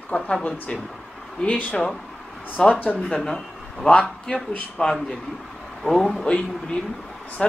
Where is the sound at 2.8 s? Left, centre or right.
Left.